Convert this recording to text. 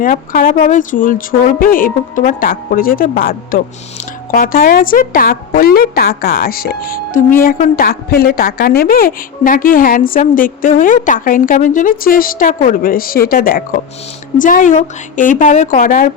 Up খারাপ হবে, চুল ঝরবে এবং তোমার টাক পড়ে যেতে বাধ্য। কথায় আছে টাক পড়লে টাকা আসে। তুমি এখন টাক ফেলে টাকা নেবে নাকি হ্যান্ডসাম দেখতে হয়ে টাকা ইনকামের জন্য চেষ্টা করবে, সেটা দেখো। যাই হোক, এইভাবে করার।